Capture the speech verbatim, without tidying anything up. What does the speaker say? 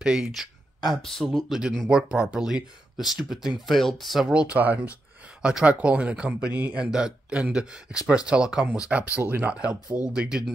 page absolutely didn't work properly. The stupid thing failed several times. I tried calling a company, and that and Express Telecom was absolutely not helpful. They didn't.